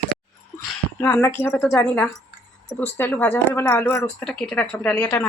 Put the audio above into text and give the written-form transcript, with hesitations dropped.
রান্না কী হবে তো জানি না, তো উস্তে আলু ভাজা হবে বলে আলু আর উস্তেটা কেটে রাখলাম, ডালিয়াটা না।